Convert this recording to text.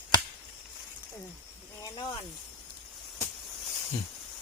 เออแน่นอน